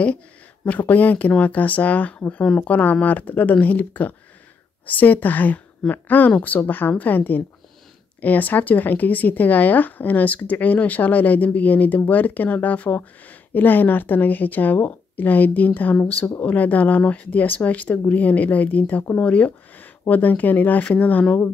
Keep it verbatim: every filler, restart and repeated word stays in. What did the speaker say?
Marka qoyaankiina waa kaas ah, wuxuu noqonaa maarata dhadhan hilibka see tahay macaanuu kusoo baxaa, ma fahanteen? Asxaabtii, waxaan kaga sii tegayaa inaan isku duceyno insha Allah. Ilaahay dembigeena, dembi waalidkeena ha dhaafo, Ilaahay naarta naga xijaabo, Ilaahay diinta ha nagu sugo, awlaada ha noo xifdiyo, aswaajta guryaheena Ilaahay diinta ha ku nooriyo, wadankeena Ilaahay fidnada ha noogu.